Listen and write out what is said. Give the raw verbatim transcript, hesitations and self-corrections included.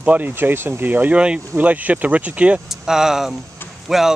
Buddy Jason Geer. Are you in any relationship to Richard Gere? Um, well.